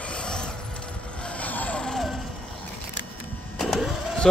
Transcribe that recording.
So